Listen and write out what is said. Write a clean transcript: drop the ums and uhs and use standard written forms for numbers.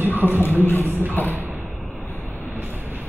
去何从的一种思考。